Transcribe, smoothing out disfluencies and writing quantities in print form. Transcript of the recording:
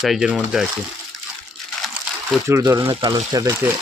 সাইজের মধ্যে আছে। প্রচুর ধরনের কালার চার্ট আছে।